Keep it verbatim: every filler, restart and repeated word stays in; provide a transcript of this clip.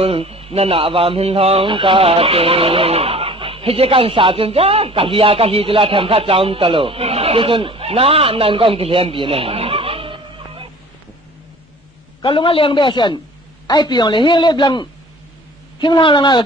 นั่นน่ะวามหินทองกาเต ให้เจกันสาจนจ้ากะเลียกะฮีจุลาทำข้าจอมตะโลจนน้านั่นก็กิเลียมบีนะ ก็ลงมาเลี้ยงเบสันไอ้ปียงเลยเฮเล็บลัง ทิ้งลางลัง。